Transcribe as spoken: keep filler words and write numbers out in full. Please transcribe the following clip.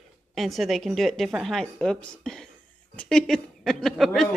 And so they can do it different height. Oops. Do you turn over?